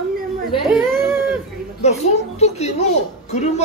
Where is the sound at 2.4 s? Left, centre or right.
Centre.